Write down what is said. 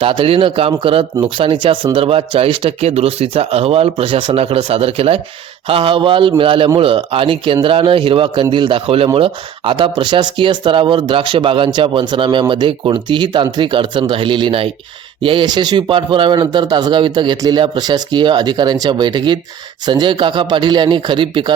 तातडीनं काम करत नुकसानीच्या संदर्भात 40% दुरुस्तीचा अहवाल प्रशासनाकडे सादर केलाय. हा अहवाल मिळाल्यामुळं आणि केंद्रानं हिरवा कंदील दाखवल्यामुळं आता प्रशासकीय स्तरावर द्राक्ष बागांच्या पंचनाम्यामध्ये कोणतीही तांत्रिक अडचण राहिलेली नाही. या यशस्वी पाठपुराव्यानंतर तासगाव इथं घेतलेल्या प्रशासकीय अधिकाऱ्यांच्या बैठकीत संजय काका पाटील यांनी खरीप पिका.